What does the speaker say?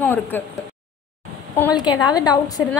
இருக்குது. உங்களுக்கு ஏதாவது டவுட்ஸ் இருந்தால்.